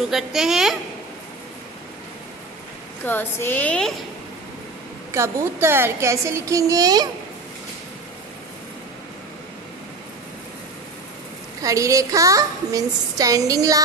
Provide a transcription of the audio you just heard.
करते हैं। क से कबूतर कैसे लिखेंगे? खड़ी रेखा means standing line.